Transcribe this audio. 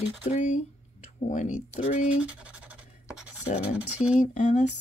3, 23, 17, and a